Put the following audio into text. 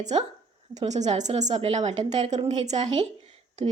थोडंसं जाडसर असं आपल्याला वाटण तयार करून घ्यायचं आहे. तुम्ही.